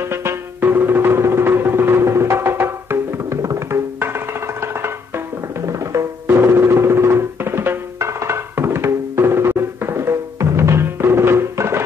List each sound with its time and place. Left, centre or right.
0.0 s music: right
6.2 s music: right